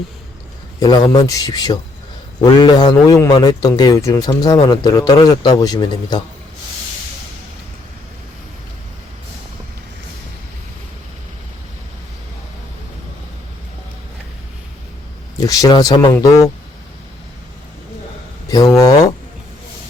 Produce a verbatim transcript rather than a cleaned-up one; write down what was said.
연락 한번 주십시오. 원래 한 오, 육만 원 했던 게 요즘 삼, 사만 원대로 떨어졌다 보시면 됩니다. 역시나 자망도 병어.